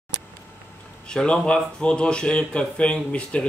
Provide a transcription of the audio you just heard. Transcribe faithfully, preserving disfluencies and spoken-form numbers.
שלום רב כבוד ראש העיר קייפנג, מיסטר.